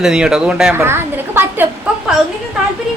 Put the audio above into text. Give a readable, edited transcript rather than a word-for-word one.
നീ കേട്ടോ, അതുകൊണ്ടാ ഞാൻ പറഞ്ഞു. നിനക്ക് പറ്റും, ഇപ്പം ഒന്നിനും താല്പര്യം.